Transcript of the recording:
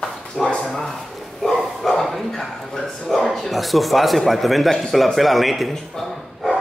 Você vai se amarrar. Pra brincar. Agora se eu partir. Passou fácil, hein, pai? Tô vendo daqui pela lente, viu?